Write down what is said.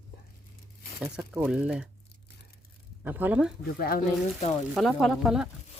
ยังสกุลเลย อ่ะพอแล้วมั้ง เดี๋ยวไปเอาในนู้นต่ออีก พอแล้วพอแล้วพอแล้ว